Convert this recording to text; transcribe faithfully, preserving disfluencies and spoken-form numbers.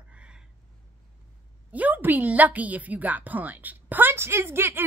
You'd be lucky if you got punched. Punch is getting.